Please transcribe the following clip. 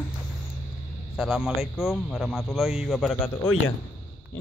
Assalamualaikum warahmatullahi wabarakatuh. Oh iya.